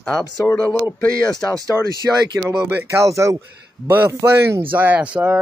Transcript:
I'm sort of a little pissed. I started shaking a little bit because old buffoon's ass there.